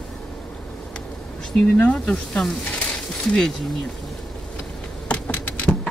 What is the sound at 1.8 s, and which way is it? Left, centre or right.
Speech, centre.